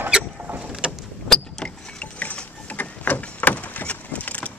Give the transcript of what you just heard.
(no speech)